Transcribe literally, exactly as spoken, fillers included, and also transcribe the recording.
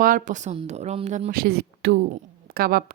পছন্দ রমজান মাসে একটু কাবাব।